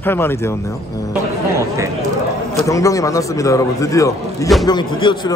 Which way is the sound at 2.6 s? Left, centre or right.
Centre.